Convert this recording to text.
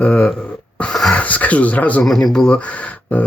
Скажу зразу, мені було.